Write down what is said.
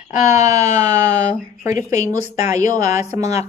For the famous tayo ha, sa mga